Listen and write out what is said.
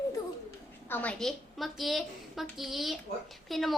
เอาใหม่ดิ เมื่อกี้พี่นโม